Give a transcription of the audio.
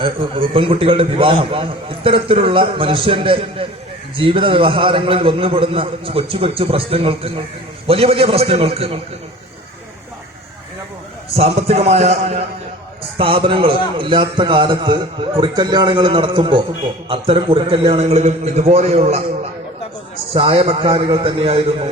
പെൺകുട്ടികളുടെ വിവാഹം, ഇത്തരത്തിലുള്ള മനുഷ്യന്റെ ജീവിത വ്യവഹാരങ്ങളിൽ വന്നുപെടുന്ന കൊച്ചു കൊച്ചു പ്രശ്നങ്ങൾക്ക്, വലിയ വലിയ പ്രശ്നങ്ങൾക്ക് സാമ്പത്തികമായ സ്ഥാപനങ്ങൾ ഇല്ലാത്ത കാലത്ത് കുറിക്കല്യാണങ്ങൾ നടത്തുമ്പോൾ അത്തരം കുറിക്കല്യാണങ്ങളിലും ഇതുപോലെയുള്ള ചായമക്കാനികൾ തന്നെയായിരുന്നു.